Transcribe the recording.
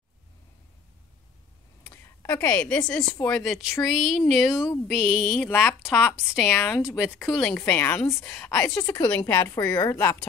Okay, this is for the Trinubee laptop stand with cooling fans. It's just a cooling pad for your laptop.